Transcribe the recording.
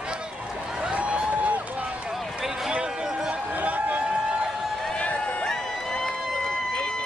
Thank you.